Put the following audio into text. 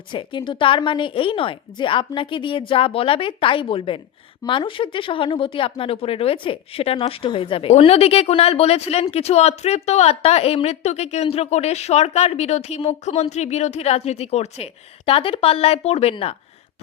কিন্তু তার মানে এই নয় যে আপনাকে দিয়ে যা বলাবে তাই বলবেন। মানুষের যে সহানুভূতি আপনার উপরে রয়েছে সেটা নষ্ট হয়ে যাবে। অন্যদিকে কুণাল বলেছিলেন, কিছু অতৃপ্ত আত্মা এই মৃত্যুকে কেন্দ্র করে সরকার বিরোধী, মুখ্যমন্ত্রী বিরোধী রাজনীতি করছে, তাদের পাল্লায় পড়বেন না।